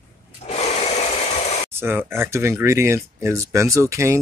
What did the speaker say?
So active ingredient is benzocaine.